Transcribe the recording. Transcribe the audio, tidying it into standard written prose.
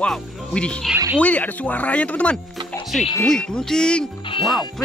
Wow, widih, widih, ada suaranya teman-teman. Sini, wih, kelunting. Wow, keren.